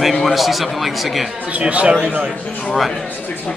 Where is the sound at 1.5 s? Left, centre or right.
Right.